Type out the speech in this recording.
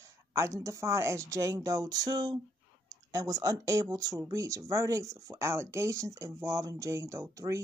identified as Jane Doe 2, and was unable to reach verdicts for allegations involving Jane Doe 3.